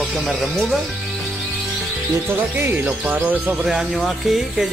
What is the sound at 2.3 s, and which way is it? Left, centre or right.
Speech, right.